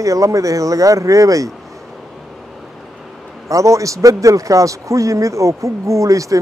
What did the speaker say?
La mid ahayd lagaa reebay, adoo isbeddelkaas ku yimid oo ku guulaystay.